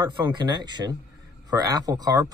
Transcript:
Smartphone connection for Apple CarPlay.